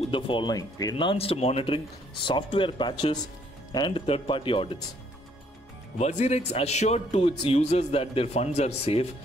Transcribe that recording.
The following: enhanced monitoring, software patches, and third-party audits. WazirX assured to its users that their funds are safe.